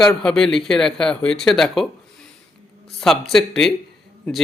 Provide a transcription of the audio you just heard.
ভাবে লিখে রাখা হয়েছে দেখো সাবজেক্টে যে।